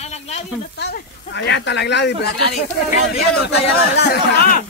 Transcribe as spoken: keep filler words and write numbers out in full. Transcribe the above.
Allá está la Gladys. La Gladys. Comiendo está allá la Gladys.